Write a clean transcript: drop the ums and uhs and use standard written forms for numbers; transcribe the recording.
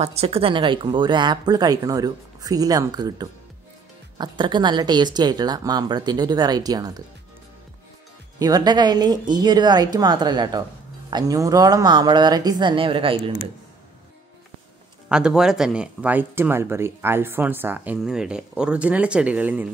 പച്ചക്ക് തന്നെ കഴിക്കുമ്പോൾ ഒരു ആപ്പിൾ കഴിക്കണ ഒരു ഫീൽ നമുക്ക് കിട്ടും. അത്രയ്ക്ക് നല്ല ടേസ്റ്റി ആയിട്ടുള്ള മാമ്പഴത്തിന്റെ ഒരു വെറൈറ്റിയാണത്. ഇവരുടെ കയ്യിൽ ഈ ഒരു വെറൈറ്റി മാത്രമല്ല കേട്ടോ, 500ഓളം മാമ്പഴ വെറൈറ്റീസ് തന്നെ ഇവരുടെ കയ്യിലുണ്ട്. അതുപോലെ തന്നെ വൈറ്റ് മൽബറി, അൽഫോൺസ എന്നിവയുടെ ഒറിജിനൽ ചെടികളിൽ നിന്ന്.